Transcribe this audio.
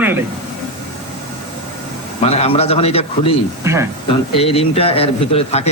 মানে আমরা যখন এটা খুলি, তখন এই রিংটা এর ভিতরে থাকে।